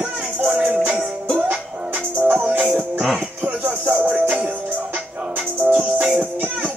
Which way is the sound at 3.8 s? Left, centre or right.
Right.